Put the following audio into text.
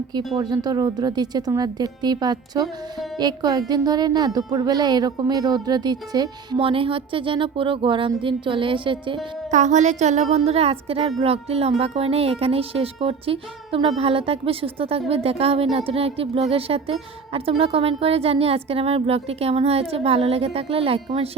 কি পর্যন্ত রৌদ্র দিচ্ছে তোমরা দেখতেই পাচ্ছ। এই কয়েকদিন ধরে না দুপুরবেলা এরকমই রৌদ্র দিচ্ছে, মনে হচ্ছে যেন পুরো গরম দিন চলে এসেছে। তাহলে চলো বন্ধুরা, আজকের আর ব্লগটি লম্বা করে নেই, এখানেই শেষ করছি। তোমরা ভালো থাকবে, সুস্থ থাকবে, দেখা হবে নতুন একটি ব্লগের সাথে। আর তোমরা কমেন্ট করে জানিও আজকের আমার ব্লগটি কেমন হয়েছে। ভালো লেগে থাকলে লাইক, কমেন্ট।